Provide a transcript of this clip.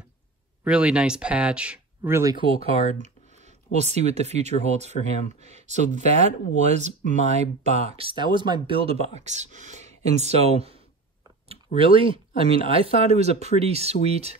Really nice patch, really cool card. We'll see what the future holds for him. So that was my box. That was my Build-A-Box. And so, really, I mean, I thought it was a pretty sweet.